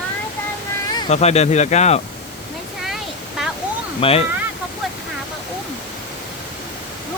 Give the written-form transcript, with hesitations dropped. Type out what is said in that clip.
ค่อยๆเดินทีละก้าว ไม่ใช่ป้าอุ้ม ไม่ ป้าเขาปวดขาป้าอุ้ม